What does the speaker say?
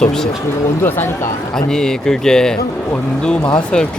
없이. 그리고 원두가 싸니까. 아니, 그게 원두 맛을.